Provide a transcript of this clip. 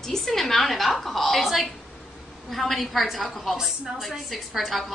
Decent amount of alcohol. It's like, how many parts alcohol? Like 6 parts alcohol.